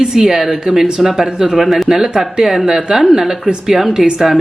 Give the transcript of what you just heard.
ஈஸியாக இருக்கும் என்று சொன்னால் பருத்தித்துறை நல்ல தட்டையாக இருந்தால் தான் நல்ல கிறிஸ்பியாகவும் டேஸ்டாகவும்.